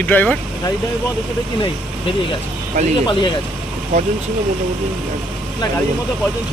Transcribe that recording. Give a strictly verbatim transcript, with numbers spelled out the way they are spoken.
Driver? গাড়ি driver এসে দেখি নেই, বেরিয়ে গেছে। পালিয়ে গেছে। পালিয়ে গেছে। কজন ছিল মোটামুটি? না, গাড়ির মধ্যে কজন।